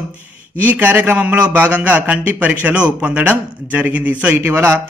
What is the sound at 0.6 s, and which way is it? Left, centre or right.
Speech, right.